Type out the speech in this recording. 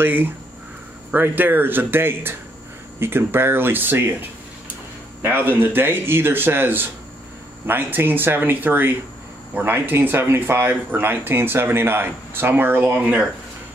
Right there is a date. You can barely see it. Now then, the date either says 1973 or 1975 or 1979, somewhere along there.